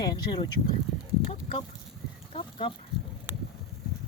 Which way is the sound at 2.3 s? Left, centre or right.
Left.